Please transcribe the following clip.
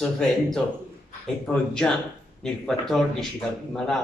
Sorrento e poi già nel 14 la prima.